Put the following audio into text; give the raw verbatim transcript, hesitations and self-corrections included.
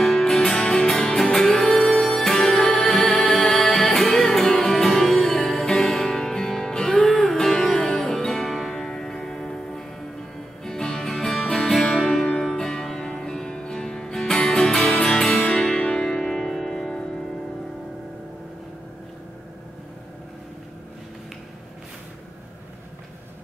Ooh, ooh.